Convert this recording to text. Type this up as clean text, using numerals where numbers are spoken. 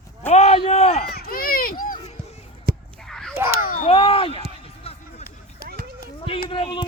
Ваня! Ваня! Скільки треба було?